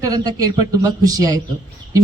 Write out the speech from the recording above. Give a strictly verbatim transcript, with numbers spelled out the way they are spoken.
ಅಂತ ಕೇಳ್ಪಟ್ಟು ತುಂಬಾ ಖುಷಿ ಆಯ್ತು.